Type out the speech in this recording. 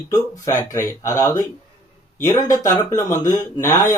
To fair trial. அதாவது இரண்டு தரப்பிலும் வந்து நியாயம்.